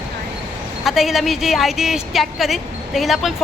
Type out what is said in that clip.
आता हिला मी जी ID tag करेन, तर हिला पण.